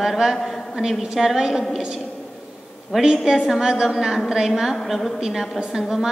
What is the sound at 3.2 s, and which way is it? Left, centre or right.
A woman's voice, centre.